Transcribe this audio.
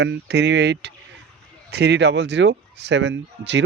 3830070।